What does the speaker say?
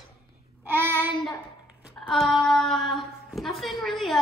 And nothing really.